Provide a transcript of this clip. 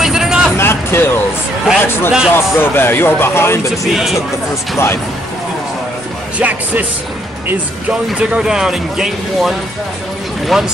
Is it enough? And that kills. Excellent job, Brobear. You're behind, but you took the first life. Jaxis is going to go down in game one. Once.